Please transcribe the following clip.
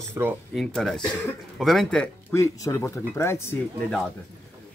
Vostro interesse. Ovviamente qui sono riportati i prezzi, le date.